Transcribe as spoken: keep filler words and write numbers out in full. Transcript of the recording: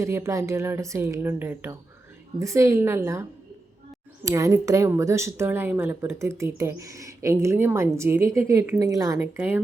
ചെറിയ പ്ലാന്റുകൾ അവിടെ സെയിലിനുണ്ട് കേട്ടോ. ഇത് സെയിലിനല്ല. ഞാൻ ഇത്രയും ഒമ്പത് വർഷത്തോളമായി മലപ്പുറത്ത് എത്തിയിട്ടേ, എങ്കിലും ഞാൻ മഞ്ചേരിയൊക്കെ കേട്ടിട്ടുണ്ടെങ്കിൽ ആനക്കയം.